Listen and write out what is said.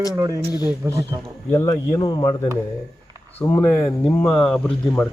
ನೋಡಿ ಹೆಂಗಿದೆ. ಎಲ್ಲ ಏನೂ ಮಾಡ್ದೇನೆ ಸುಮ್ಮನೆ ನಿಮ್ಮ ಅಭಿವೃದ್ಧಿ.